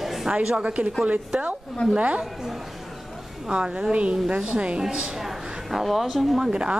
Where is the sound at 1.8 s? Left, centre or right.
Left.